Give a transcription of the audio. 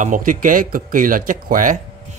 Một thiết kế cực kỳ là chắc khỏe.